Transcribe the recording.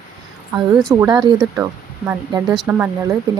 അത് ചൂടാറിയത് കേട്ടോ. 2 കഷ്ണം മഞ്ഞൾ, പിന്നെ.